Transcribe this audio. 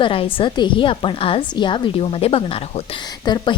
करायचं तेही आपण आज या व्हिडिओमध्ये बघणार आहोत. तर